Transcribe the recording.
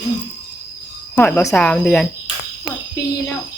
ฮอดบ่3 เดือน หมดปีแล้ว